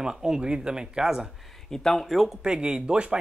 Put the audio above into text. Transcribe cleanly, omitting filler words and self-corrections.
On-grid também em casa. Então eu peguei dois painéis.